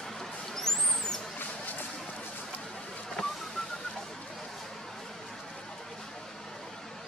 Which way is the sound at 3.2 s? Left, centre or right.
Centre.